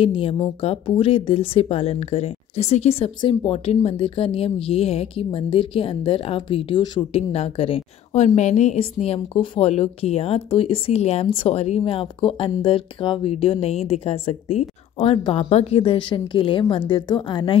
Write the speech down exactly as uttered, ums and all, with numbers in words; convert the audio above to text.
नियमों का पूरे दिल से पालन करें। जैसे कि सबसे इम्पोर्टेंट मंदिर का नियम ये है कि मंदिर के अंदर आप वीडियो शूटिंग ना करें, और मैंने इस नियम को फॉलो किया, तो इसीलिए I am sorry मैं आपको अंदर का वीडियो नहीं दिखा सकती। और बाबा के दर्शन के लिए मंदिर तो आना।